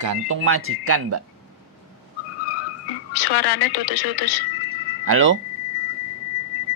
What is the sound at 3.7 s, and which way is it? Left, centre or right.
Speech, left.